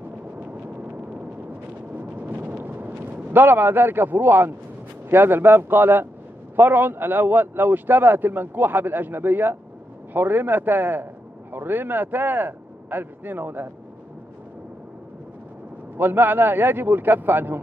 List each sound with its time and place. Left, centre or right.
2.0 s a sound: right
3.3 s a man's voice: right
16.0 s speech: right